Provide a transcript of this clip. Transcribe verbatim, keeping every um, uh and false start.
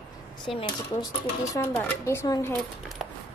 Same as it goes to this one, but this one have.